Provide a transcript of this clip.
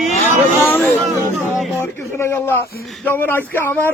আমার কিছু নাই আল্লাহ। যেমন আজকে আমার।